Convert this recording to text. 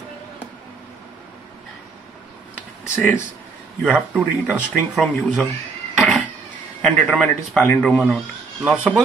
It says you have to read a string from user and determine it is palindrome or not. Now suppose